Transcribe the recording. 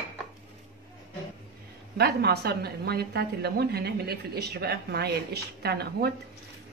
بعد ما عصرنا المية بتاعه الليمون هنعمل إيه في القشر بقى؟ معايا القشر بتاعنا اهوت.